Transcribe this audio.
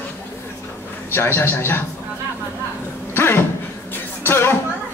想一下，想一下。Three, two.